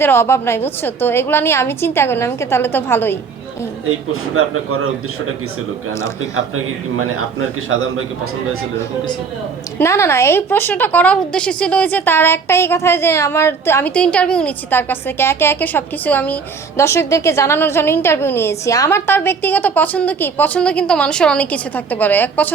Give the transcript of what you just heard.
অভাব নাই, বুঝছো তো? এগুলা নিয়ে আমি চিন্তা করি না, আমি তাহলে তো ভালোই। এই প্রশ্নটা আপনার করার উদ্দেশ্যটা কি ছিল? কারণ আপনাকে কি মানে আপনার কি সাধারণ ভাইকে পছন্দ হয়েছিল এরকম কিছু? না না না, এই প্রশ্নটা করার উদ্দেশ্য ছিল ওই যে তার একটাই কথা যে আমি তো ইন্টারভিউ নিচ্ছি তার কাছ থেকে, একে একে সব কিছু আমি দর্শকদেরকে জানানোর জন্য ইন্টারভিউ নিয়েছি। আমার তার ব্যক্তিগত পছন্দ কি পছন্দ, কিন্তু মানুষের অনেক কিছু থাকতে পারে, এক পছন্দ।